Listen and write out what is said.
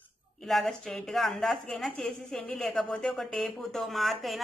ఇలాగ స్ట్రైట్ గా అందాజుకైనా చేసేసేయండి, లేకపోతే ఒక టేపుతో మార్క్ అయినా.